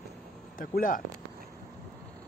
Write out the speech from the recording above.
Espectacular.